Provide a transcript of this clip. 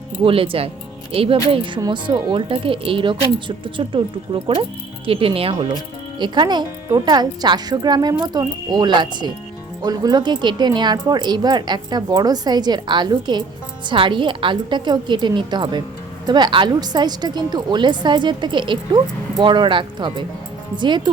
গলে যায়। এইভাবেই সমস্ত ওলটাকে এই রকম ছোট্ট ছোট্ট টুকরো করে কেটে নেওয়া হলো। এখানে টোটাল 400 গ্রামের মতন ওল আছে। ওলগুলোকে কেটে নেওয়ার পর এইবার একটা বড় সাইজের আলুকে ছাড়িয়ে আলুটাকেও কেটে নিতে হবে। তবে আলুর সাইজটা কিন্তু ওলের সাইজের থেকে একটু বড় রাখতে হবে, যেহেতু।